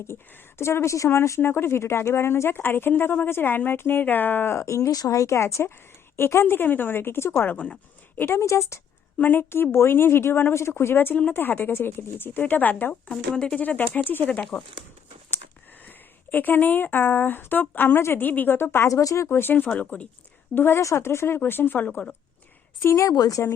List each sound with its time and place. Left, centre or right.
0.1 s speech: left
4.5 s speech: left
4.9 s speech: left
8.2 s speech: left
9.1 s speech: left
13.1 s speech: centre
13.6 s speech: left
15.8 s a woman's voice: left
18.9 s speech: left; by 20.1 s centre
20.6 s speech: left
22.8 s speech: left
23.1 s speech: left